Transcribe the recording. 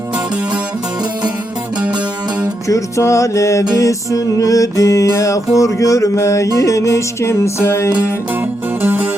Kürt, Alevi, Sünni diye hor görmeyin hiç kimseyi.